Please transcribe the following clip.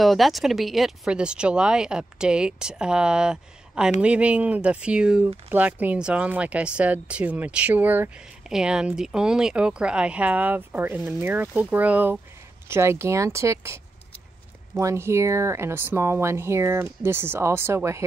So that's going to be it for this July update. I'm leaving the few black beans on, like I said, to mature. And the only okra I have are in the Miracle-Gro, gigantic one here and a small one here. This is also a